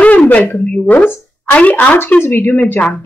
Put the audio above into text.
And welcome viewers, आइए आज के इस वीडियो में जानते